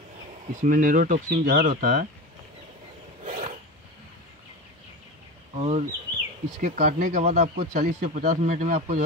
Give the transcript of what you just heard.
इसमें न्यूरोटॉक्सिन जहर होता है और इसके काटने के बाद आपको 40 से 50 मिनट में आपको जो